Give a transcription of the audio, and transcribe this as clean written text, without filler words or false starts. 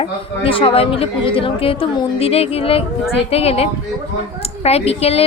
দিয়ে সবাই মিলে পুজো দিলাম। যেহেতু মন্দিরে যেতে গেলে প্রায় বিকেলের।